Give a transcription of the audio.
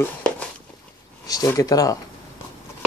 しておけたら。